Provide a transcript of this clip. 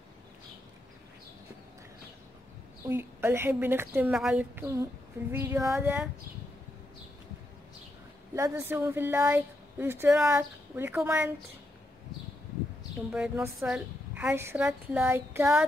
والحين بنختم معكم في الفيديو هذا. لا تنسون في ال like والاشتراك وال comment. نبغى نوصل 10 لايكات.